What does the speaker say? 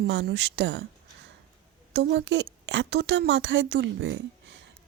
মানুষটা তোমাকে এতটা মাথায় তুলবে।